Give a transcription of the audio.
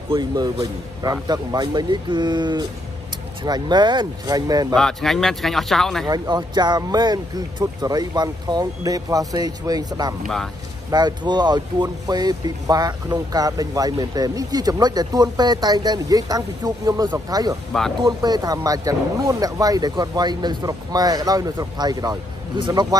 អង្គុយមើលវិញ5ទឹកអំបញ្ញមិញនេះគឺឆ្ងាញ់មែនឆ្ងាញ់មែន។ បាទ ឆ្ងាញ់មែន ឆ្ងាញ់អស់ចោលណា ឆ្ងាញ់អស់ចាមែន គឺឈុតសេរីវ៉ាន់ថងដេផ្លាសេឆ្វេងស្ដាំ បាទ ដែលធ្វើឲ្យទួនពេពិបាកក្នុងការដេញវាយមែនទែន។ នេះជាចំណុចដែលទួនពេតែងតែនិយាយតាំងពីជួបខ្ញុំនៅស្រុកថៃ។ បាទ ទួនពេថាមួយចំនួនអ្នកវាយដែលគាត់វាយនៅស្រុកខ្មែរក៏ដោយ នៅស្រុកថៃក៏ដោយ គឺសនុកវាយ។